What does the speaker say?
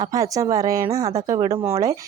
അപ്പം അച്ഛൻ പറയണ, അതൊക്കെ വിടും മോളെ.